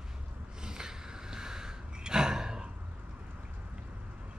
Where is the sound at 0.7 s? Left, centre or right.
Centre.